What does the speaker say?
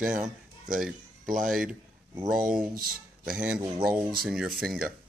Down, the blade rolls, the handle rolls in your finger.